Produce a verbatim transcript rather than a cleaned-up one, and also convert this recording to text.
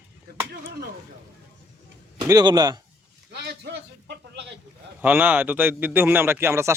Video করব না। হ্যাঁ না, এটা তাই দেখুন না আমরা কি আমরা চাষ।